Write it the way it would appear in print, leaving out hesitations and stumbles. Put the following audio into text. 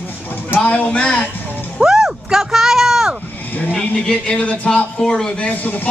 Kyle Matt. Woo! Go, Kyle! They're needing to get into the top four to advance to the